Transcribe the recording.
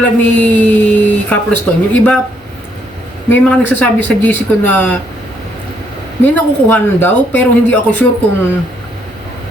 Ni Copperstone. Yung iba, may mga nagsasabi sa GC ko na may nakukuha daw, pero hindi ako sure kung